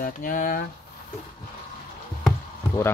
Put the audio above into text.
Beratnya kurang.